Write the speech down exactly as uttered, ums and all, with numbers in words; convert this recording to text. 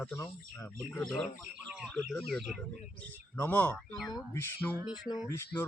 হাতে নাও, হ্যাঁ, মুখ করে ধরো, মুখ করে ধরো, ধরে ধরে নম নম বিষ্ণু বিষ্ণু বিষ্ণুর।